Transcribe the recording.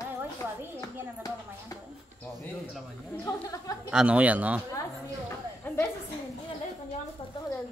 Hoy todavía vienen a las 2 de la mañana. ¿Todavía? De la mañana. Ah, no, ya no. Ah, sí, en veces se mentira, en veces cuando llevan los patojos del